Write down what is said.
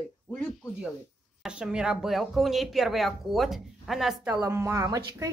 Улыбку делай. Наша Мирабелка, у нее первый окот. Она стала мамочкой.